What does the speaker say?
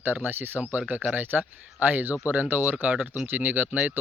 वितरणाशी संपर्क करायचा आहे. जोपर्यंत वर्क ऑर्डर तुमची निघत नाही.